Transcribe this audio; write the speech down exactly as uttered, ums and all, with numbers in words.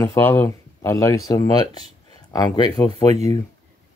Father, I love you so much. I'm grateful for you.